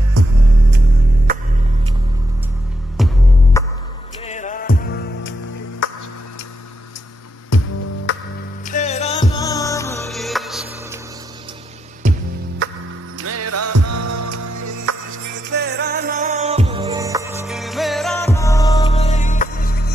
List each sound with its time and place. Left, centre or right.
0.7 s music: right
3.0 s music: centre
3.6 s music: centre
4.3 s music: left
8.1 s music: left
8.6 s music: left; by 11.0 s centre
12.0 s music: right
13.2 s music: right
15.3 s music: right; by 19.9 s left